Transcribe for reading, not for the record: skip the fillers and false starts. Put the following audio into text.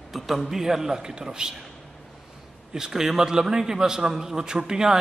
तो तंबीह है अल्लाह की तरफ से। इसका ये मतलब नहीं कि बस वो छुट्टियां।